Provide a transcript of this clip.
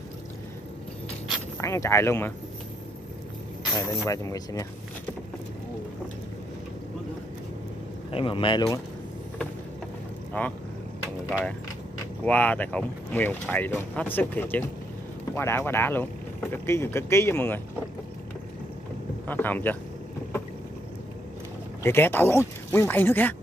Tắn chạy luôn mà. Rồi lên quay cho mọi người xem nha. Thấy mà mê luôn á. Đó, mọi người coi á. Quá tài khủng, nguyên một bầy luôn, hết sức thiệt chứ. Quá đã, quá đã luôn. Cực ký với mọi người. Hết hồng chưa? Kìa kìa, tao ơi, nguyên bầy nữa kìa.